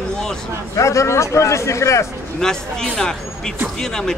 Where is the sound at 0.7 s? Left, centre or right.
Left.